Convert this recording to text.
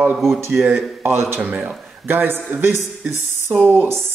Gaultier Ultra Male. Guys, this is so